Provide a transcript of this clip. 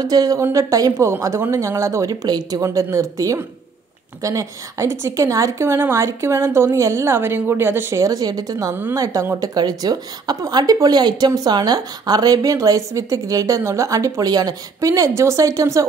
ചെയ്തുകൊണ്ട് ടൈം പോകും. അതുകൊണ്ട് ഞങ്ങളത് ഒരു പ്ലേറ്റ് കൊണ്ട് നിർത്തി. അങ്ങനെ അതിന്റെ ചിക്കൻ ആർക്ക് വേണം ആർക്ക് വേണം തോന്നി എല്ലാവരും കൂടി അത് ഷെയർ ചെയ്തിട്ട് നന്നായിട്ട് അങ്ങോട്ട് കഴിച്ചു. അപ്പം അടിപൊളി ഐറ്റംസാണ് Arabian rice with grilled എന്നുള്ള അടിപൊളിയാണ്. പിന്നെ ജ്യൂസ് ഐറ്റംസ്.